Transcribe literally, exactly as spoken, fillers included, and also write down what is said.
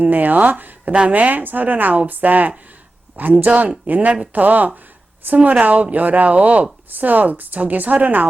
네요. 그 다음에 서른아홉 살 완전 옛날부터 스물아홉, 열아홉, 저기 서른아홉.